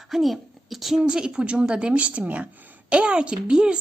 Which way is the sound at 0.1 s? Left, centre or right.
Centre.